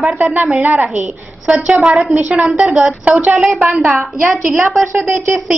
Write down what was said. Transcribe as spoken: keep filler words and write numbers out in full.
लाभार्थ्यांना मिळणार आहे. स्वच्छ भारत मिशन अंतर्गत शौचालय बांधा या जिल्हा परिषदेचे.